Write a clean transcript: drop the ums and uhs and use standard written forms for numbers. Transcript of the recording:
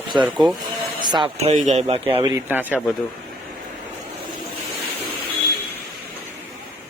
સરખું સાફ થઈ જાય. બાકી આવી રીતના છે આ બધું.